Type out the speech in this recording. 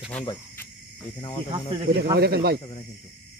ভাই এখানে আমাদের ওই দেখেন ভাই। কিন্তু।